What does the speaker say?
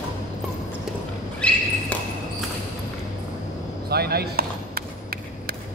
Sai nice.